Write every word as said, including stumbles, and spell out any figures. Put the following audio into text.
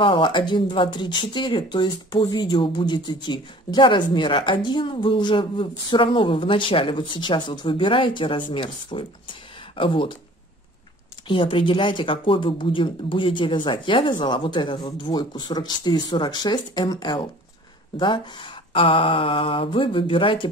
один, два, три, четыре, то есть по видео будет идти для размера один, вы уже вы, все равно вы в начале, вот сейчас вот выбираете размер свой, вот, и определяете, какой вы будем, будете вязать. Я вязала вот эту вот двойку сорок четыре сорок шесть эм эл, да, а вы выбираете.